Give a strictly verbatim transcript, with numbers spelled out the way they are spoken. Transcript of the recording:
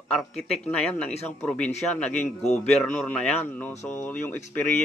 Architect na yan ng isang probinsya, naging governor na yan, no? So yung experience.